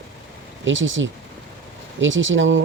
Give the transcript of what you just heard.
ACC. ACC ng